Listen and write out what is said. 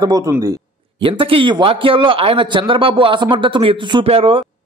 అర్థమవుతుంది. ఇంతకీ ఈ వాక్యాల్లో ఆయన చంద్రబాబు అసమర్థతను ఎత్తి చూపారో?